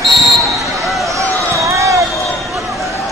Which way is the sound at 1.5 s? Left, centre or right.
Right.